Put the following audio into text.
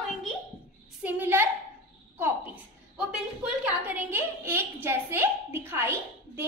होंगी? Similar copies. वो बिल्कुल क्या करेंगे? एक जैसे दिखाई।